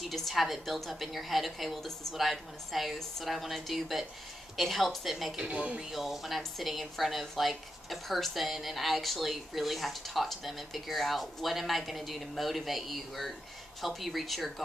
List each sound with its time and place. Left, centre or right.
0.0 s speech: centre
5.3 s speech: right
5.9 s speech: centre